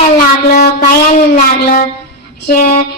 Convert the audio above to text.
लागलं, पायाला लागलं असे.